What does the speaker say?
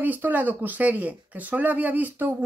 Visto la docuserie, que solo había visto.